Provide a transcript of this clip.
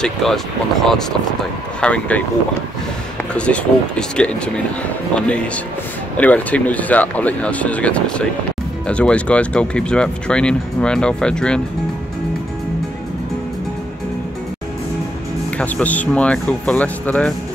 Sick guys, on the hard stuff today, Harringay water, because this walk is getting to me now, my knees. Anyway, the team news is out. I'll let you know as soon as I get to the seat. As always guys, goalkeepers are out for training. Randolph, Adrian. Kasper Schmeichel for Leicester there.